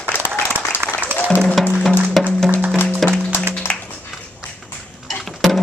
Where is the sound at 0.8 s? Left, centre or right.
Right.